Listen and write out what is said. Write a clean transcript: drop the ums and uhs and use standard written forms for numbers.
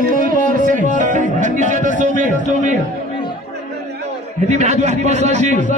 البارسي هذه زاد سمير، هذه من عند واحد passager.